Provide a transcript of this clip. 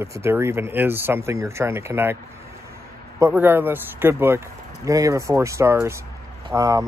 If there even is something you're trying to connect. But regardless, good book. I'm gonna give it 4 stars.